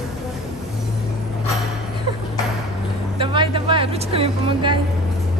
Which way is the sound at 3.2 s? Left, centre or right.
Centre.